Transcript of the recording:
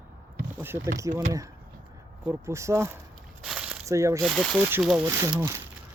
Ось такі вони корпуса. Це я вже доточував оцього.